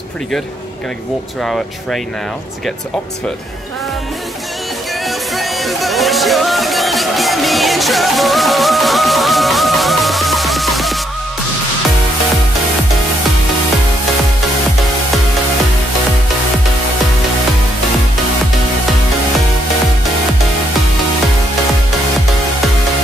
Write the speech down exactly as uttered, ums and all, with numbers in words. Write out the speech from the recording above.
Pretty good. Gonna walk to our train now to get to Oxford. Um,